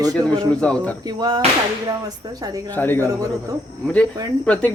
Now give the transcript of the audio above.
थोडक्यात विष्णूचा अवतार. किंवा शालिग्राम असतं, शालिग्राम बरोबर होतो. म्हणजे प्रत्येक.